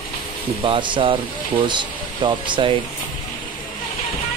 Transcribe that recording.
The bars are goes top side.